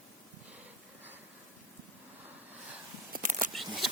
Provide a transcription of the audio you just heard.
Пшеничка.